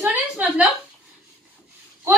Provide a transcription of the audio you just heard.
Resonance मतलब।